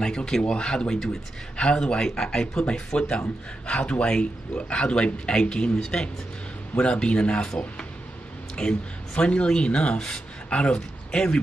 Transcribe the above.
Like, okay, well, how do I do it? How do I put my foot down? How do I gain respect without being an asshole? And funnily enough, out of every